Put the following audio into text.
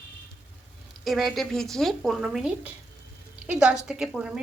এবার এটা ভিজিয়ে 15 মিনিট, এই 10 থেকে 15 মিনিট।